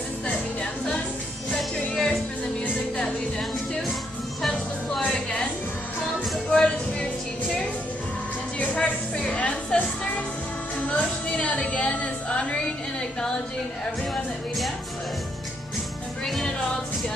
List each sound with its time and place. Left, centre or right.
1.5 s music: centre
6.5 s music: centre
8.5 s music: centre
10.9 s a sound: centre
16.3 s music: centre